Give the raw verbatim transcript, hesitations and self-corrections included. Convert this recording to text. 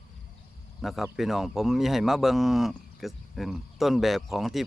นะครับพี่น้องผมมีให้มาเบิง ต้นแบบของที่